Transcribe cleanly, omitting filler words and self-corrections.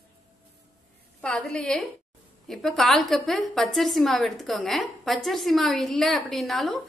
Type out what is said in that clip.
இப்போ அதுலேயே இப்போ 1/4 கப்பு பச்சரிசி மாவு எடுத்துக்கோங்க. பச்சரிசி மாவு இல்லை அப்படின்னாலும்